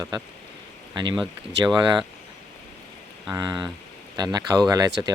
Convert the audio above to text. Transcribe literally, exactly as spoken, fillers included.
जातात आणि मग जेव्हा त्यांना खाऊ घालायचं तेव्हा.